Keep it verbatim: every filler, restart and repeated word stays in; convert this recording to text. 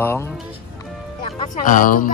Um.